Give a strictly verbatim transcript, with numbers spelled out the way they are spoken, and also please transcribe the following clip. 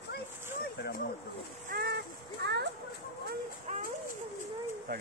Повторяем образом.